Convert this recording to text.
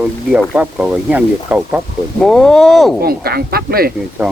เลี้ยวปั๊บเขาก็เฮี้ยงอยู่เข้าปั๊บเพิ่น โอ้ ห้องกลางปั๊บเลย ช่อ